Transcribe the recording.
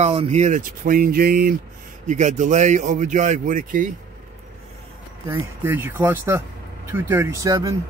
Column here that's plain Jane. You got delay, overdrive with a key. Okay, there's your cluster, 237.